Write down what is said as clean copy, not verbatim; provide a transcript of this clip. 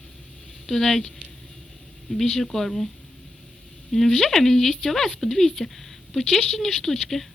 Тут навіть більше корму. Невже він їсть овес? Подивіться, почищені штучки.